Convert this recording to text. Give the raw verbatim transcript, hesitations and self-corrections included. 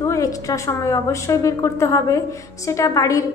Extra সময় অবশ্যই বের করতে হবে, সেটা বাড়ির।